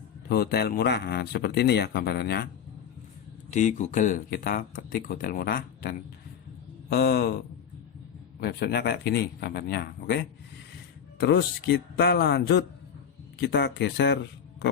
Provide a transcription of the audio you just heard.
Hotel murah. Nah, seperti ini ya gambarannya. Di Google kita ketik hotel murah dan websitenya kayak gini gambarnya. Oke. Terus kita lanjut, kita geser ke